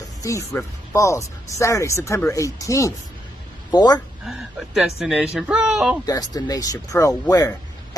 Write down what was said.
Thief River Falls, Saturday, September 18th. For Destination Pro. Destination Pro, where?